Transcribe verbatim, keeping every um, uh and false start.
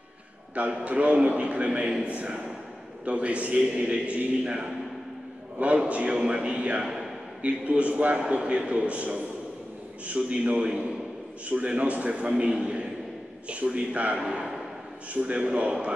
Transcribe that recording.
Dal trono di clemenza, dove siedi regina, volgi, o Maria, il tuo sguardo pietoso su di noi, sulle nostre famiglie, sull'Italia, sull'Europa.